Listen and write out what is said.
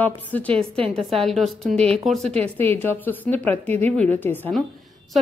Jobs చేస్తే ఎంత salary వస్తుంది, ఏ కోర్సు చేస్తే ఏ జాబ్స్ వస్తుంది, ప్రతిదీ వీడియో చేశాను. సో.